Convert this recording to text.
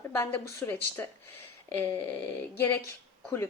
Ben de bu süreçte gerek kulüp